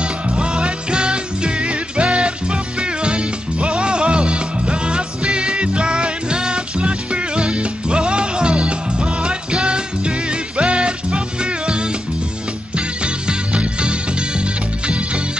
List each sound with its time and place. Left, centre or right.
0.0 s music: right